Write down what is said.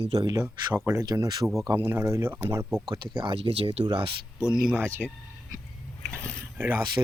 রইল, সকলের জন্য শুভকামনা রইল আমার পক্ষ থেকে। আজকে যেহেতু রাস পূর্ণিমা আছে, রাসের।